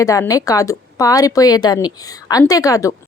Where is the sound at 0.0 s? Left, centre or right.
Centre.